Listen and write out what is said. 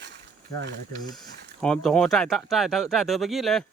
ใช่เลยถึง อ๋อตรงใต้เติมตะกี้เลย